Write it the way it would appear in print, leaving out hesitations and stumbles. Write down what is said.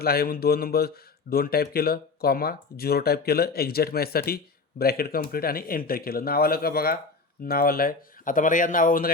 आहे म्हणून 2 number 2 type केलं, कॉमा 0 टाईप केलं एक्झॅक्ट मॅचसाठी, ब्रॅकेट कंप्लीट आणि एंटर केलं. नाव आलं का बघा, नाव आलं आहे. आता मला या नावावरून.